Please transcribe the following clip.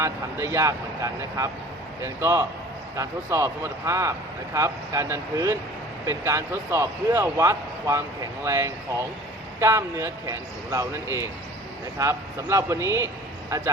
ารถทำได้ยากเหมือนกันนะครับดังนั้นก็การทดสอบสมรรถภาพนะครับ การดันพื้นเป็นการทดสอบเพื่อวัดความแข็งแรงของกล้ามเนื้อแขนของเรานั่นเองนะครับสำหรับวันนี้อาจารย์